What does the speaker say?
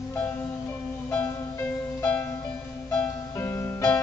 (no speech)